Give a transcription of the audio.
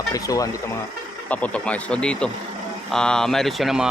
Prisuhan dito mga paputok mga guys. So dito, mayroon siya ng mga